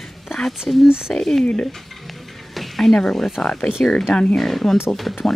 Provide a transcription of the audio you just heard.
That's insane. I never would have thought, but here, down here, one sold for 20.